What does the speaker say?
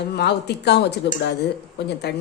மாவு திக்காகவும் வச்சுருக்கக்கூடாது, கொஞ்சம் தண்ணி.